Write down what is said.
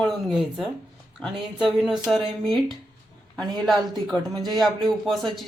मळून घ्यायचं आणि चवीनुसार हे मीठ आणि हे लाल तिखट, म्हणजे ही आपली उपवासाची.